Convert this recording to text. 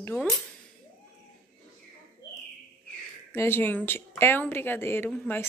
Né, gente? É um brigadeiro, mas